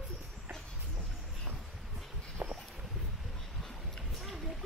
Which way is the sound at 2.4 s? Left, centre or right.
Right.